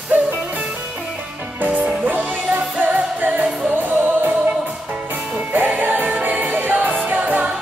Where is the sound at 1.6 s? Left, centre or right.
Right.